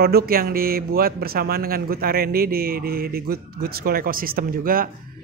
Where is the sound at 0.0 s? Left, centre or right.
Right.